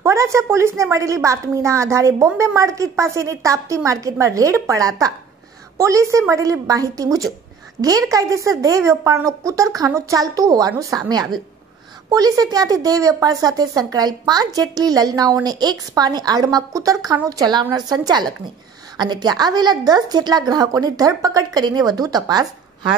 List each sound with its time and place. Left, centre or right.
0.0 s a woman's voice: centre